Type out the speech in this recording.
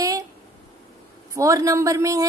4 number में है।